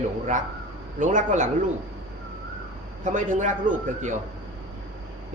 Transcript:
หลงรัก หลงรักก็หลังรูป ทำไมถึงรักรูปตะเกียว?